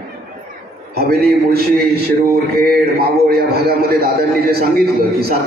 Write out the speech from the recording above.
हवेली, मुळशी, शिरूर, खेड, मावळ या भागामध्ये दादांनी जे सांगितलं की 7